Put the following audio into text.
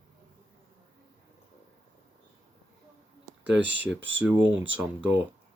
Też się przyłączam do.